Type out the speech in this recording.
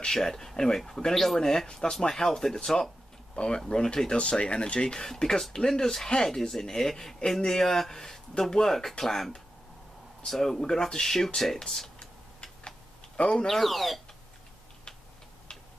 Shed. Anyway, we're going to go in here. That's my health at the top. Oh, ironically, it does say energy because Linda's head is in here in the work clamp. So we're going to have to shoot it. Oh no!